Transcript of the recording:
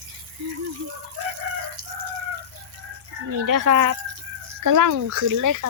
นี่นะครับ กำลังขึ้นเลยครับ